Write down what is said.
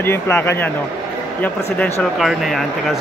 Yung plaka niya, no? Yung presidential car na yan, taga.